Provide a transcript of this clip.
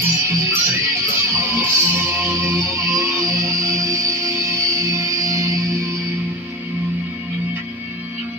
ไม่ประคอง